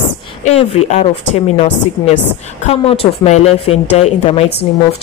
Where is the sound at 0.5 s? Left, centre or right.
Left.